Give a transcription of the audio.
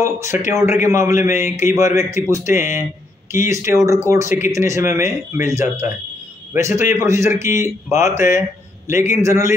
Stay order के मामले में कई बार व्यक्ति पूछते हैं कि stay order court से कितने समय में मिल जाता है। वैसे तो ये प्रोसीजर की बात है, लेकिन जनरली।